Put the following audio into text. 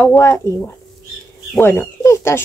Agua igual. Bueno, esta.